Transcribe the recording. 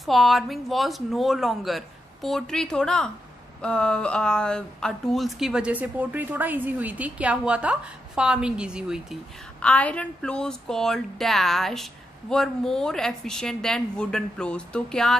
Farming was no longer, pottery थोड़ा tools की वजह से पोट्री थोड़ा इजी हुई थी, क्या हुआ था, फार्मिंग इजी हुई थी। Iron ploughs called dash were more efficient than wooden ploughs. तो क्या